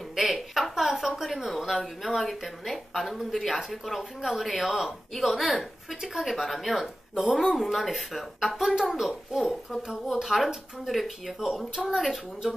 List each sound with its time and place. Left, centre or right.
0.1 s speech: centre
8.7 s speech: centre